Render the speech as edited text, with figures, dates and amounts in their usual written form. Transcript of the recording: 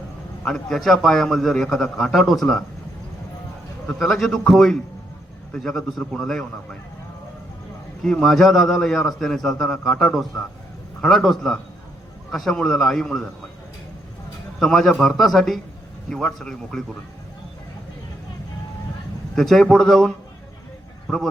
आणि त्याच्या पायामध्ये जर एखादा काटा टोचला तर त्याला जे दुःख होईल ते जगात दुसरं कोणालाही होणार नाही. की माझ्या दादाला या रस्त्याने चालताना काटा टोचला, खडा टोचला, कशामुळे झाला? आईमुळे झाला. माझ्या तर माझ्या भरतासाठी ही वाट सगळी मोकळी करून त्याच्याही पुढे जाऊन प्रभू.